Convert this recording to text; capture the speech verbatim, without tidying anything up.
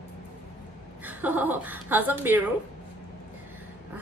Hazamiru.